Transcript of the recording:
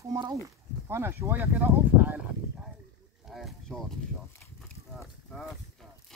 ومرعوب. فأنا شوية كده اقف، تعالى حبيبي، تعالى تعالى، شاطر شاطر، بس بس بس.